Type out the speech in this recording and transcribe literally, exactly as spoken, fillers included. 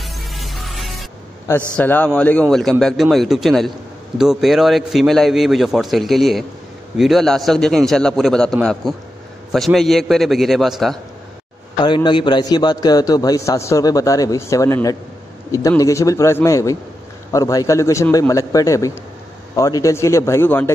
अस्सलाम वालेकुम, welcome back to my YouTube channel. दो पेयर और एक फीमेल आई हुई है जो फॉर सेल के लिए। वीडियो लास्ट तक देखें, इंशाल्लाह पूरे बताता हूँ मैं आपको। फर्स्ट में ये एक पेयर है गिरेबाज का, और इन की प्राइस की बात करें तो भाई सात सौ रुपये बता रहे भाई, सेवन हंड्रेड, एकदम निगोशिएबल प्राइस में है भाई। और भाई का लोकेशन भाई मलकपेट है भाई। और डिटेल्स के लिए भाई को कॉन्टैक्ट।